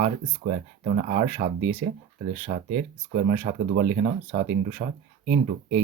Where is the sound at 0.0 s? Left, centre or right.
Right.